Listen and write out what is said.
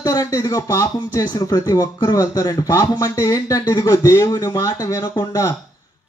వెళ్తారంటే ఇదిగో పాపం చేసిన ప్రతి ఒక్కరూ వెళ్తారండి. పాపం అంటే ఏంటంటే ఇదిగో దేవుని మాట వినకుండా.